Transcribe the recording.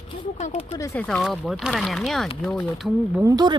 행복한 꽃그릇에서 뭘 팔았냐면 몽돌을.